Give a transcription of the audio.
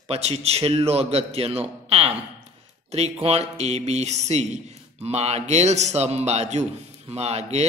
પછી છેલ્લો અગત્યનો, આમ ત્રિકોણ એબીસી માગેલ સમબાજુ, માગેલ.